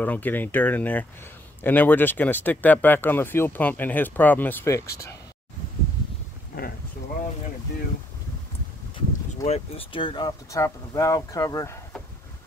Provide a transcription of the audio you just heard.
I don't get any dirt in there. And then we're just going to stick that back on the fuel pump and his problem is fixed. Alright, so all I'm going to do is wipe this dirt off the top of the valve cover.